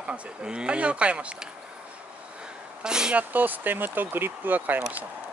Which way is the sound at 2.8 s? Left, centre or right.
Centre.